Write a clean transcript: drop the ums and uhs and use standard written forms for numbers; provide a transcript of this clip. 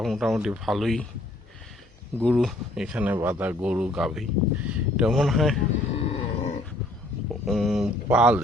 মোটামুটি ভালোই গরু এখানে বাঁধা, গরু গাভী। এটা মনে হয় পাল।